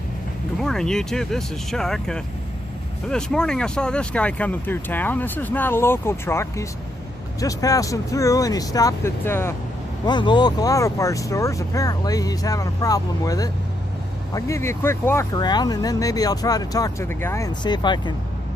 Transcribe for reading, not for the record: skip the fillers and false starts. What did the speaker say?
Good morning, YouTube. This is Chuck. This morning I saw this guy coming through town. This is not a local truck. He's just passing through and he stopped at one of the local auto parts stores. Apparently he's having a problem with it. I'll give you a quick walk around and then maybe I'll try to talk to the guy and see if I can